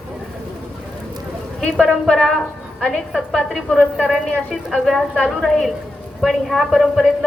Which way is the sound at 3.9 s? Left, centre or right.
Centre.